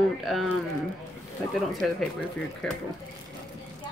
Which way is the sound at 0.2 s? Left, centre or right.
Centre.